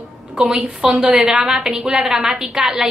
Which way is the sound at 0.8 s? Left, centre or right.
Centre.